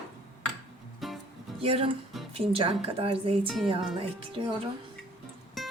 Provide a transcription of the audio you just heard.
Yarım fincan kadar zeytinyağını ekliyorum.